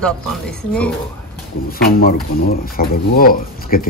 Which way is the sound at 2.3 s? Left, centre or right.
Left.